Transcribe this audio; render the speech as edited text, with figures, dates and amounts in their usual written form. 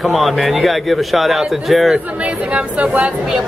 Come on, man. You got to give a shout out to Jared. This is amazing. I'm so glad to be a